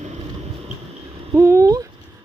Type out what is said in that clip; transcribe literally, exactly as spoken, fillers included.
อู้